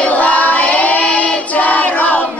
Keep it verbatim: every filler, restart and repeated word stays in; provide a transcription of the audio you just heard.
Е.